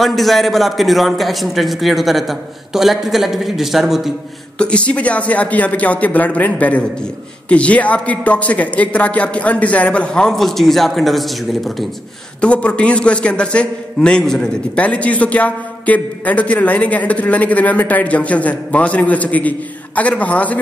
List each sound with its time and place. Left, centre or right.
0.0 s a man's voice: centre
4.6 s a man's voice: centre
12.4 s a man's voice: centre